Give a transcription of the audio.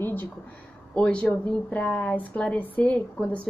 Jurídico. Hoje eu vim para esclarecer quando as